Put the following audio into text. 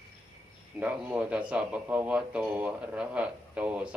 Namo tassa bhagavato arahato.